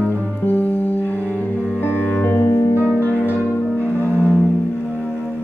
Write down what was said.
(no speech)